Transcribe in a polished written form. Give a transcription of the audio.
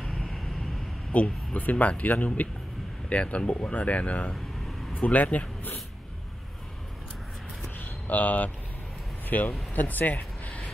Cùng với phiên bản Titanium X, đèn toàn bộ vẫn là đèn full LED nhé. Phía thân xe.